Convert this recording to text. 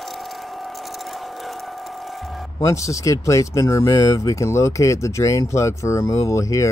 Once the skid plate's been removed, we can locate the drain plug for removal here.